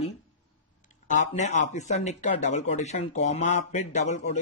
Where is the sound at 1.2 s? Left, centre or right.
Left.